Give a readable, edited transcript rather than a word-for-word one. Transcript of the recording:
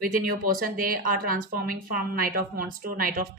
Within your person. They are transforming from Knight of Wands to Knight of